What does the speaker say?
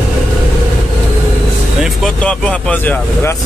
Ficou top, viu, rapaziada? Graças